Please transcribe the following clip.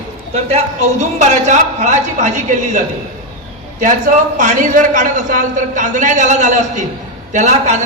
तर त्या औदुंबराच्या फळाची भाजी केली जाते. त्याचं पाणी जर काढत असाल तर कांजण्या ज्याला झाल्या असतील त्याला कांजण्या.